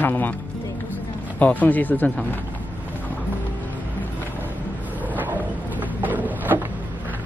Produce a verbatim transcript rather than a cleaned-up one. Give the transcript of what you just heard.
常的吗？对，都是正常。哦，缝隙是正常的。